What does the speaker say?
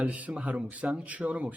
말씀 하루 묵상 최원호.